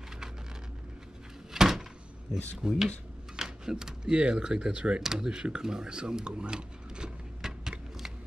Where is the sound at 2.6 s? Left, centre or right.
Centre.